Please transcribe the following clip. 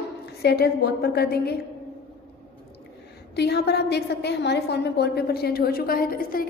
Set as both पर कर देंगे। तो यहाँ पर आप देख सकते हैं हमारे फ़ोन में वॉलपेपर चेंज हो चुका है। तो इस तरीके।